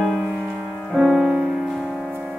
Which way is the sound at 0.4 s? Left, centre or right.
Centre.